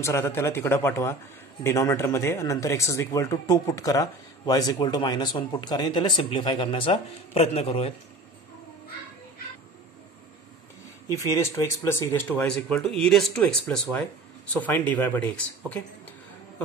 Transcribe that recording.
राहतात त्याला तिकडं पाठवा डिनॉमिनेटरमध्ये आणि नंतर x is equal to 2 put करा, y is equal to -1 put करा आणि त्याला सिम्प्लिफाय करण्याचा प्रयत्न करूयात. If e raised to x plus e raised to y is equal to e raised to x plus y, so find dy by dx. Okay.